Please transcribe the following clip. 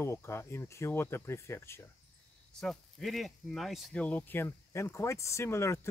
Kameoka in Kyoto Prefecture. So very nicely looking and quite similar to